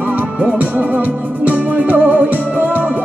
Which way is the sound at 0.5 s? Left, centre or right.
Right.